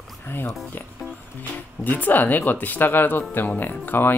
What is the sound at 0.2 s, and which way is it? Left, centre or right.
Speech, left.